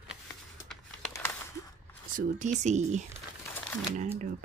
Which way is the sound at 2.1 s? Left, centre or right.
Right.